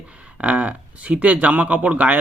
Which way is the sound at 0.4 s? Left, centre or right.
Right.